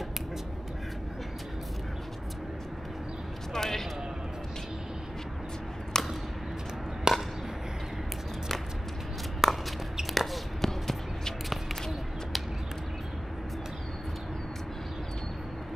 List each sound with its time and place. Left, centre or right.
3.5 s speech: centre
5.9 s a sound: centre
7.1 s chop: right
9.4 s walk: centre
10.1 s basketball bounce: centre